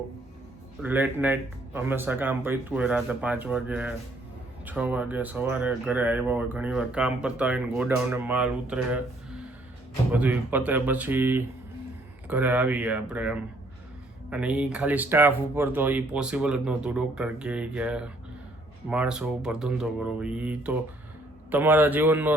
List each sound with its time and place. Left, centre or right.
0.8 s speech: centre
10.1 s speech: centre